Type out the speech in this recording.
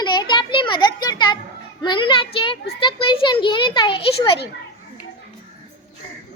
ते आपली मदत करतात. म्हणून आजचे पुस्तक परीक्षण घेऊन येत आहे ईश्वरी.